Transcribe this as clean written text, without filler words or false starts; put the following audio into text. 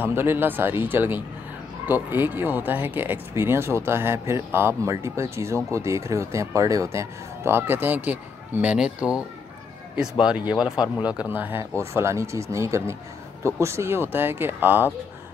अल्हम्दुलिल्लाह सारी ही चल गई। तो एक ये होता है कि एक्सपीरियंस होता है, फिर आप मल्टीपल चीज़ों को देख रहे होते हैं, पढ़ रहे होते हैं, तो आप कहते हैं कि मैंने तो इस बार ये वाला फार्मूला करना है और फ़लानी चीज़ नहीं करनी। तो उससे ये होता है कि आप।